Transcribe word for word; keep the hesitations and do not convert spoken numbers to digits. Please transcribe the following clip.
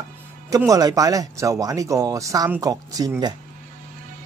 今個禮拜呢，就玩呢個三國戰嘅。